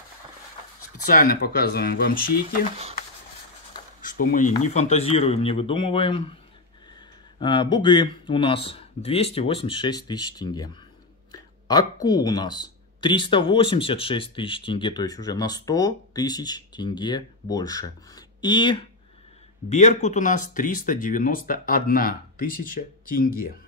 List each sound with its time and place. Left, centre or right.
1.1 s speech: left
4.0 s speech: left
7.3 s speech: centre